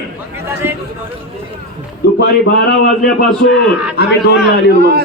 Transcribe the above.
दुपारी 12 वाजल्यापासून आम्ही 2ला आलेलो माणसं.